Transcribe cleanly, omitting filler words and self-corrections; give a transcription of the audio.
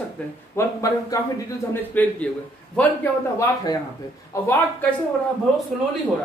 सकते हैं। वर्क के बारे में काफी डिटेल्स हमने एक्सप्लेन किए हुए। वर्क क्या होता है, वाक है यहाँ पे। अब वाक कैसे हो रहा है, बहुत स्लोली हो रहा है।